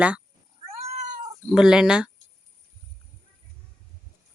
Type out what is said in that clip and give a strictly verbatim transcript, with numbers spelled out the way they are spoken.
ಬುಲ್ಲಣ್ಣ.